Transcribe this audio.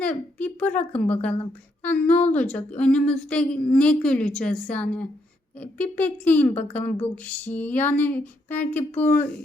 Bir bırakın bakalım. Yani ne olacak? Önümüzde ne göreceğiz yani? Bir bekleyin bakalım bu kişiyi. Yani belki bu.